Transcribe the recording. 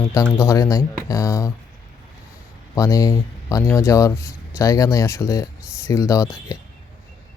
Tongue ধরে নাই, পানিও যাওয়ার জায়গা নাই আসলে, সিল দেওয়া থাকে।